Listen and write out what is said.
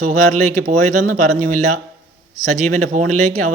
സുഹാറിലേക്ക് പോയതെന്ന് പറഞ്ഞുമില്ല. സജീവന്റെ ഫോണിലേക്ക്.